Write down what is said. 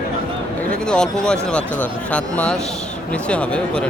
এটা কিন্তু অল্প বয়সের বাচ্চা দর্শক, 7 মাস নিচে হবে, উপরে।